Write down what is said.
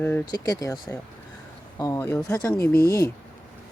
찍게 되었어요. 요 사장님이.